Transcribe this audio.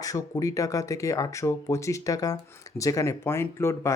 820 টাকা থেকে 825 টাকা, যেখানে পয়েন্ট লোড বা।